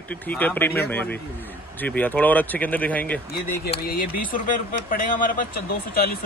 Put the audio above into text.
ठीक है, प्रीमियम है ये भी। जी भैया, थोड़ा और अच्छे के अंदर दिखाएंगे। ये देखिए भैया, ये 20 रुपए पड़ेगा हमारे पास, 240।